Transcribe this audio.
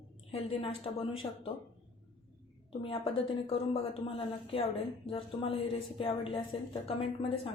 Healthy नाश्ता बनवू शकतो. तुम्ही या पद्धतीने करून बघा, तुम्हाला नक्की आवडेल. जर तुम्हाला ही रेसिपी आवडली असेल तर कमेंटमध्ये सांगा.